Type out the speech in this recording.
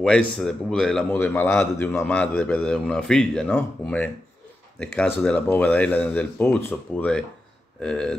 Può essere pure l'amore malato di una madre per una figlia, no? Come nel caso della povera Elena del Pozzo, oppure